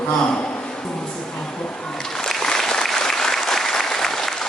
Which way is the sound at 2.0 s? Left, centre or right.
Centre.